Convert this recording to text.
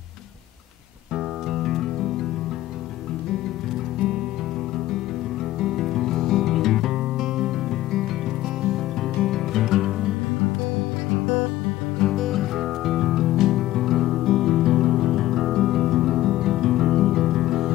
(no speech)